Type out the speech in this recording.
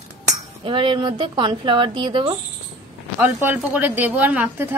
এবার এর মধ্যে কর্নফ্লাওয়ার দিয়ে দেবো, অল্প অল্প করে দেবো আর মাখতে থাকবো।